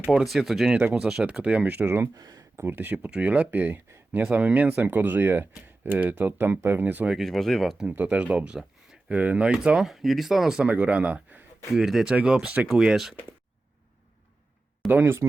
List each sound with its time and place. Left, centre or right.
0.0 s speech: centre
0.8 s speech: right
1.0 s speech: centre; by 2.0 s right
2.1 s speech: right
2.6 s speech: right
7.1 s speech: centre
7.9 s speech: centre
10.7 s speech: centre
11.7 s speech: centre
14.8 s speech: right